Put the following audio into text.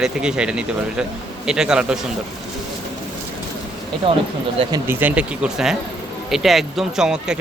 থেকে শাড়িটা নিতে পারবে। এটার কালারটাও সুন্দর, এটা অনেক সুন্দর। দেখেন ডিজাইনটা কি করছে, হ্যাঁ এটা একদম চমৎকার।